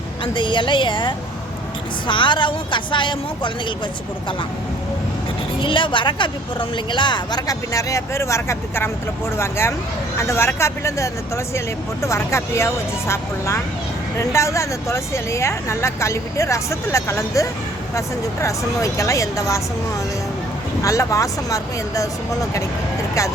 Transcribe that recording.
அந்த இலையை சாறாவும் கஷாயமும் குழந்தைங்களுக்கு வச்சு கொடுக்கலாம். இல்லை வரக்காப்பி போடுறோம் இல்லைங்களா, வரக்காப்பி நிறையா பேர் வரக்காப்பி கிராமத்தில் போடுவாங்க. அந்த வரக்காப்பியில் அந்த துளசி இலையை போட்டு வரக்காப்பியாகவும் வச்சு சாப்பிட்லாம். ரெண்டாவது அந்த துளசி இலையை நல்லா கழுவிட்டு ரசத்தில் கலந்து பிசைஞ்சு விட்டு ரசமும் வைக்கலாம். எந்த வாசமும் அது நல்ல வாசமாக இருக்கும், எந்த சுமலும் இருக்காது.